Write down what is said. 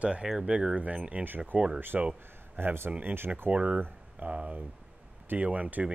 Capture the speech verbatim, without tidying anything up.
A hair bigger than inch and a quarter. So I have some inch and a quarter uh, D O M tubing.